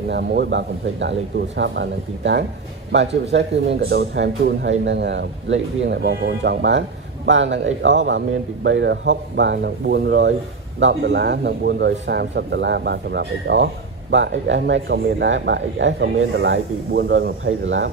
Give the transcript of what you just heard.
ណាមួយបាទកុំភ្លេចដាក់លេខទូរស័ព្ទបាទនិងទីតាំងបាទជាពិសេសគឺមានកាដូថែមជូនហើយនឹងលេខរៀងដែលបងប្អូនចង់បានបាទនឹង XR បាទមានពី360បាទនិង410ដុល្លារនិង430ដុល្លារបាទសម្រាប់ XR បាទ XS Max ក៏មានដែរបាទ XS ក៏មានតម្លៃពី420ដុល្លារ។